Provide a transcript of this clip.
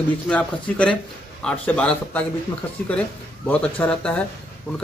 बीच में आप खस्सी करें, 8 से 12 सप्ताह के बीच में खस्सी करें, बहुत अच्छा रहता है। उनका।